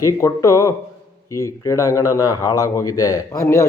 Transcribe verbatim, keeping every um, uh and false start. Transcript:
ಕೊಟ್ಟು ಈ ಕ್ರೀಡಾಂಗಣನ ಹಾಳಾಗೋಗಿದೆ. ಮಾನ್ಯ.